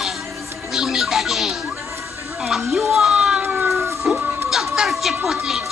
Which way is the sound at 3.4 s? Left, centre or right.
Right.